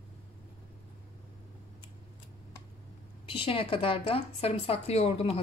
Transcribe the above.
Pişene kadar da sarımsaklı yoğurdumu